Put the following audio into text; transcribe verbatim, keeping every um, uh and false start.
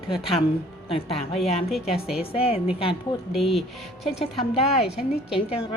เธอทำต่างๆ พยายามที่จะเสแสร้งในการพูดดี เช่นฉันทำได้ ฉันนี่เจ๋งจัง